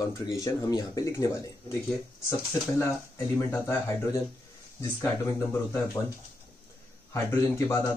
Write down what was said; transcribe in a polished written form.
Configuration हम यहाँ पे लिखने वाले हैं। देखिए, सबसे पहला एलिमेंट आता है हाइड्रोजन, जिसका एटॉमिक नंबर होता है 1। हाइड्रोजन के बाद।